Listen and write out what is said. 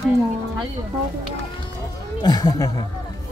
자유요.